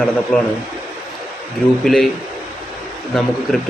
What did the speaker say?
നടന്നപ്പോഴാണ് ഗ്രൂപ്പിൽ നമുക്ക് ക്രിപ്റ്റോ.